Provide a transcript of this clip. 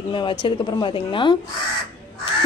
வச்சதுக்கப்புறம் பார்த்திங்கன்னா.